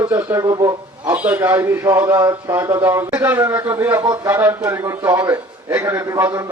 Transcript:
চেষ্টা করব আপনাকে আইনি সহায়তা দেওয়ার। একটা নিরাপদ ঘাটাল তৈরি করতে হবে। এখানে বিভাজন।